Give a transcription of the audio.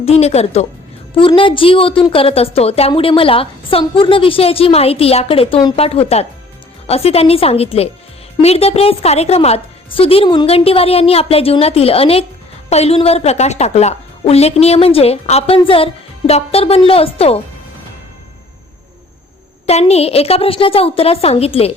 बुद्धीने करतो, पूर्ण जीव ओतून करत असतो. त्यामुळे मला संपूर्ण विषयाची माहिती याकडे तोंडपाठ होतात, असे त्यांनी सांगितले. Meet the press कार्यक्रमात सुधीर मुनगंटीवार यांनी आपल्या जीवनातील अनेक पैलूंवर प्रकाश टाकला. उल्लेखनीय म्हणजे आपण जर डॉक्टर बनलो असतो, त्यांनी एका प्रश्नाच्या उत्तरात सांगितले.